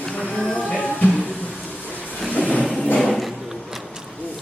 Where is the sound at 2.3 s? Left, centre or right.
Left.